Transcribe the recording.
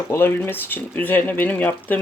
Olabilmesi için üzerine benim yaptığım